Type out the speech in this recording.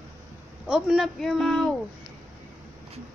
Open up your mouth.